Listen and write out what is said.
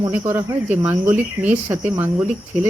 মনে করা হয় যে মাঙ্গলিক মেয়ের সাথে মাঙ্গলিক ছেলের।